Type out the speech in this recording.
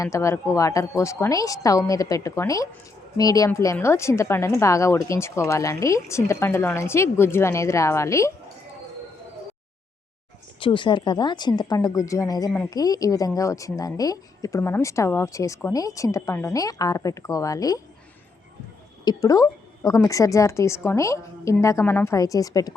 వరకు వాటర్ పోసుకొని స్టవ్ మీద పెట్టుకొని మీడియం ఫ్లేమ్లో చింతపండుని బాగా ఉడికించుకోవాలండి. చింతపండులో నుంచి గుజ్జు అనేది రావాలి. చూసారు కదా, చింతపండు గుజ్జు అనేది మనకి ఈ విధంగా వచ్చిందండి. ఇప్పుడు మనం స్టవ్ ఆఫ్ చేసుకొని చింతపండుని ఆరపెట్టుకోవాలి. ఇప్పుడు ఒక మిక్సర్ జార్ తీసుకొని ఇందాక మనం ఫ్రై చేసి పెట్టుకు.